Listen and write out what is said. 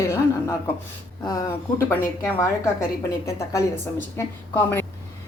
எல்லாம் நல்லாயிருக்கும். கூட்டு பண்ணியிருக்கேன், வாழைக்காய் கறி பண்ணியிருக்கேன், தக்காளி ரசம் வச்சுருக்கேன். காம்பினேஷன்.